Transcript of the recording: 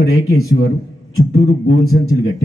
రేకేసేవారు, చుట్టూరు గోను సంచులు కట్టే.